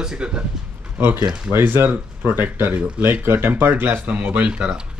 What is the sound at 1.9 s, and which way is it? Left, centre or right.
Speech, right.